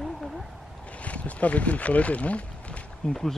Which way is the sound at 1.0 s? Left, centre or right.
Left.